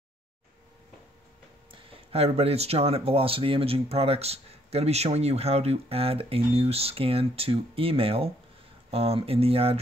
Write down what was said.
Hi everybody, it's John at Velocity Imaging Products. Going to be showing you how to add a new scan to email in the